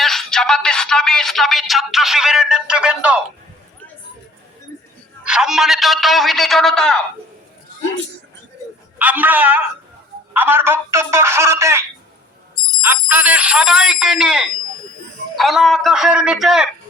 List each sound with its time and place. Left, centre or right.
0.0 s speech: centre
5.2 s speech: centre
9.0 s speech: centre